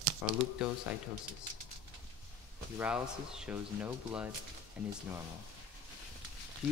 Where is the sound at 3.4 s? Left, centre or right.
Left.